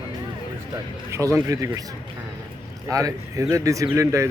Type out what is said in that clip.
স্বজন প্রীতি করছে। আর এদের ডিসিপ্লিনটা।